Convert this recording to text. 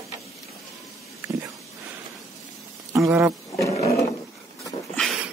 देखो अगर आप।